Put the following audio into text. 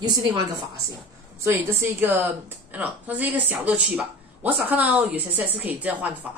又是另外一个发型，所以这是一个，算是一个小乐趣吧。我很少看到有些 set 是可以这样换发。